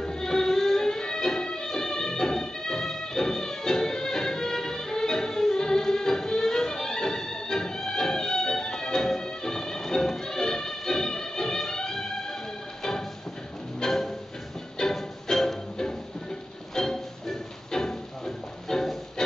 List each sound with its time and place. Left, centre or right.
0.0 s music: centre
13.7 s music: centre